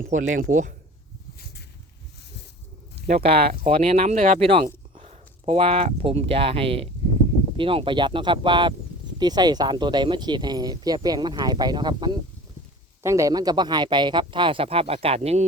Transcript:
โพดแรงผู แล้วก็ขอแนะนำเลยครับพี่น้อง เพราะว่าผมจะให้ พี่น้องประหยัดเนาะครับ ว่าที่ใส่สารตัวใดมาฉีดให้เพลี้ยแป้งมันหายไปเนาะครับ มัน จังใดมันก็บ่หายไปครับ ถ้าสภาพอากาศยัง